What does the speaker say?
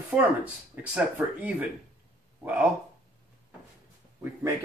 Performance, except for even. Well, we can make